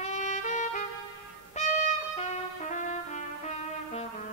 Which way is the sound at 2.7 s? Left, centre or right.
Left.